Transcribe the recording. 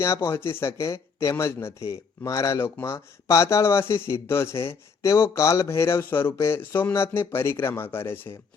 ત્યાં પહોંચી શકે તેમ જ નથી. મારા લોકમાં પાતાળવાસી સિદ્ધો છે, તેઓ કાલભૈરવ સ્વરૂપે સોમનાથની પરિક્રમા કરે છે.